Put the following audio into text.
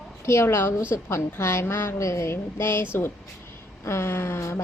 เที่ยวแล้วรู้สึกผ่อนคลายมากเลย ได้สูด